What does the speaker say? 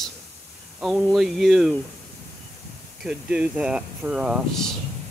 Only you could do that for us.